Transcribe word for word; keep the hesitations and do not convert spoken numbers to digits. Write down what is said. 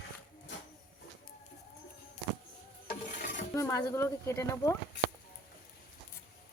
আমি মাছগুলোকে কেটে নেব।